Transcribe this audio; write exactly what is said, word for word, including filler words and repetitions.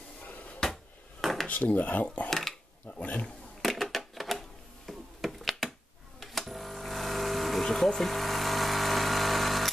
Sling that out, that one in. There's the coffee.